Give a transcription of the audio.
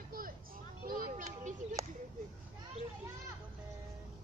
Coach. Plus physical.